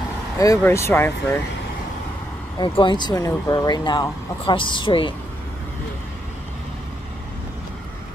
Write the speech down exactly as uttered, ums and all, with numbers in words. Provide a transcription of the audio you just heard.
Uber driver. We're going to an Uber right now, across the street.